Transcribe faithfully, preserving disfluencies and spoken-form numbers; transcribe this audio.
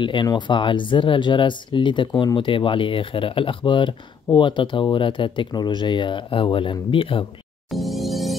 الآن وفعل زر الجرس لتكون متابع لآخر الأخبار والتطورات التكنولوجية أولا بأول.